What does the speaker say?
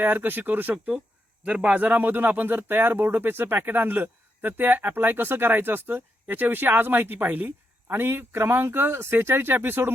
तयार कशी करू शकतो, जर बाजारामधून आपण जर तयार बोर्डो पेस्टचं पॅकेट आणलं तर ते अप्लाय कसं करायचं असतं याच्याविषयी आज माहिती पाहिली. आणि क्रमांक 46 एपिसोड.